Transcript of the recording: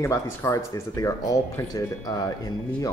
About these cards is that they are all printed in neon.